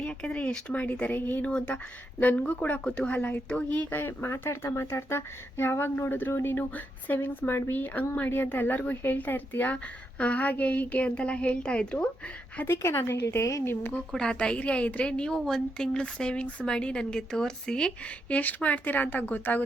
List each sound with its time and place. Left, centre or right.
0.0 s speech: centre
1.0 s speech: left
1.4 s speech: left
2.8 s speech: left
3.2 s speech: left
3.8 s speech: left
9.7 s speech: left
12.6 s a woman's voice: left
14.1 s speech: centre
18.3 s speech: left